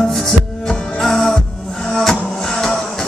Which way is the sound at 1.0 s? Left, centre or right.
Centre.